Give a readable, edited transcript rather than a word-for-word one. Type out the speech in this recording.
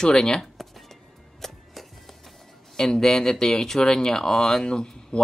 Itsura niya. And then, ito yung itsura niya on